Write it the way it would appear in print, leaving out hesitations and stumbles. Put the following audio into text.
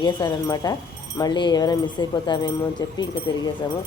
తిరిగేశానమాట. మళ్ళీ ఏమైనా మిస్ అయిపోతామేమో అని చెప్పి ఇంకా తిరిగేసాము.